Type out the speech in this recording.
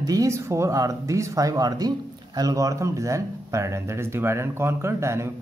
These five are the algorithm design paradigm, that is divide and conquer, dynamic.